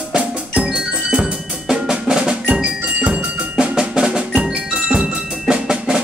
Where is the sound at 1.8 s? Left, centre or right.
Centre.